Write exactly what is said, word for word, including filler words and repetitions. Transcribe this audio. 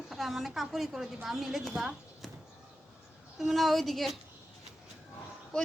মানে কাপড়ই করে দিবা, মেলে দিবা। তুমি না ওইদিকে।